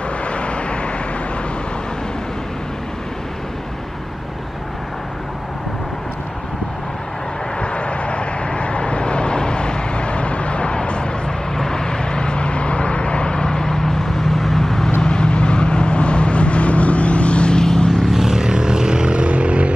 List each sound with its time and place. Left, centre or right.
0.2 s vehicle: left
7.6 s vehicle: left; by 14.9 s centre
15.0 s vehicle: left
17.6 s vehicle: left
18.1 s vehicle: centre; by 19.7 s right